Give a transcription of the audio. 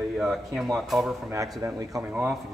The Camlock cover from accidentally coming off. You